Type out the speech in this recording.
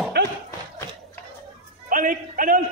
Balik kanan.